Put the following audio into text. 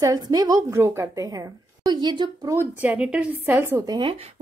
Sales में वो grow करते हैं। तो ये जो प्रोजेनिटर सेल्स होते हैं।